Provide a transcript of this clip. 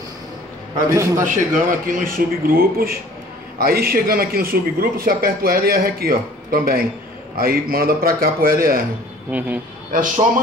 Pra ver se tá chegando aqui nos subgrupos. Aí chegando aqui no subgrupo, você aperta o LR aqui, ó, também. Aí manda pra cá pro LR. Uhum. É só